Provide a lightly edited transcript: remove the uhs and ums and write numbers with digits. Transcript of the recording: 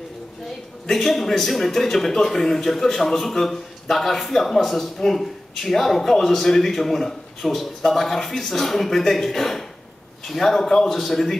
De ce Dumnezeu ne trece pe toți prin încercări? Și am văzut că dacă aș fi acum să spun cine are o cauză să ridice mână sus, dar dacă ar fi să spun pe degete, cine are o cauză să ridice